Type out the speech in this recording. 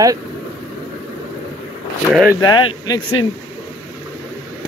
You heard that, Nixon?